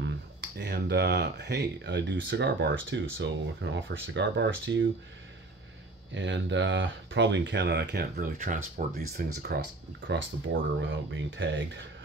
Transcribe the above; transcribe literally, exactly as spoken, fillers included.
And uh, hey, I do cigar bars too, so I can offer cigar bars to you. And uh, probably in Canada, I can't really transport these things across across the border without being tagged.